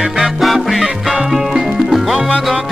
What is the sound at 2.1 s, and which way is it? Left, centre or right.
Music, right.